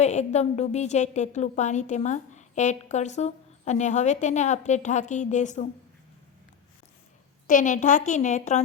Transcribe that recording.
એકદમ ડૂબી જાય તેટલું પાણી તેમાં એડ કરશું અને હવે તેને આપણે ઢાંકી દેશું. તેને ઢાંકીને 3.